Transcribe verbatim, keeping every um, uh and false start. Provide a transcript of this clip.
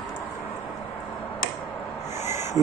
Şu.